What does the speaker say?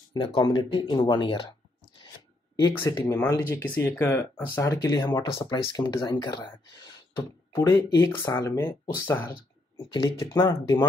in a community in one year. एक city में मान लीजिए किसी एक शहर के लिए हम water supply scheme design कर रहे हैं, तो पूरे एक साल में उस शहर के लिए कितना डिमांड।